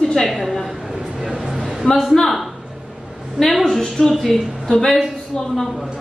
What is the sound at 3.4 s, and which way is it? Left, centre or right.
A woman's voice, centre.